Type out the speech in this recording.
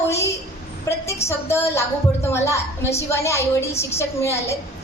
ओळी, प्रत्येक शब्द लागू पडतो मला. नशिबाने आईवडील शिक्षक मिळाले.